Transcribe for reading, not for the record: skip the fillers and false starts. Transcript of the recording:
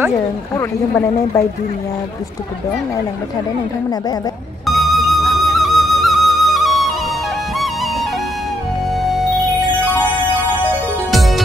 जों आखाइजों बानायनाय बायदि मैया बुस्थुफोर दं, नायलांबाय थादों नोंथांमोनाबो।